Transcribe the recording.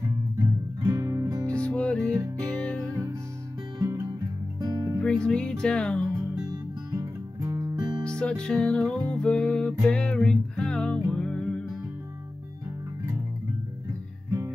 Just what it is that brings me down, such an overbearing power.